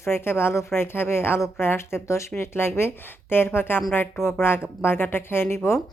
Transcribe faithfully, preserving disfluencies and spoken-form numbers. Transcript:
Fry খাবে, আলু fry খাবে। আলু ফ্রাই আসতে দশ মিনিট লাগবে, তো এর ফাঁকে আমরা একটু বার্গারটা খেয়ে নিব।